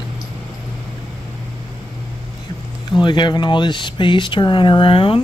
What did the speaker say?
You like having all this space to run around?